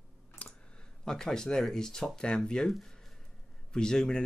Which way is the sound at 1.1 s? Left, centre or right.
Centre.